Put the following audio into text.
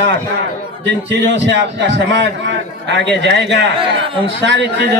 जिन चीजों से आपका समाज आगे जाएगा उन सारी चीजों।